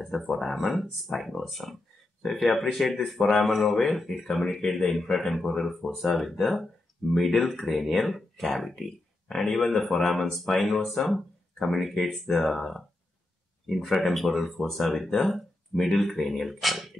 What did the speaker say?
As the foramen spinosum. So if you appreciate this foramen ovale, it communicates the infratemporal fossa with the middle cranial cavity. And even the foramen spinosum communicates the infratemporal fossa with the middle cranial cavity.